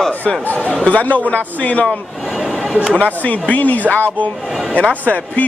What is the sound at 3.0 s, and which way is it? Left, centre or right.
Speech, left.